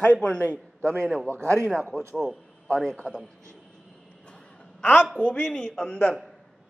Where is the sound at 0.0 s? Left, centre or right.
Left.